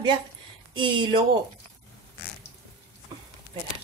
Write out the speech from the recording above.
Y luego... Esperad.